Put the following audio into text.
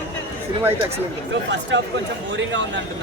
Cinema అయితే excellent. So first half కొంచెం బోరింగ్గా ఉంది అంటున్నారు.